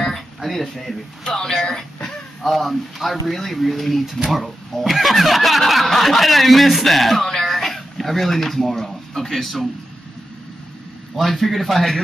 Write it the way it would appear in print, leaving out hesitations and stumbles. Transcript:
I need a favor. Boner. I really, really need tomorrow off. And I missed that. Boner. I really need tomorrow off. Okay, so. Well, I figured if I had your